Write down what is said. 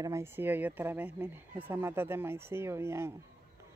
El maicillo y otra vez, miren, esa mata de maicillo bien.